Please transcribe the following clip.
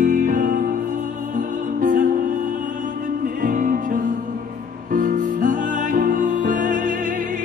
Arms of an angel, fly away.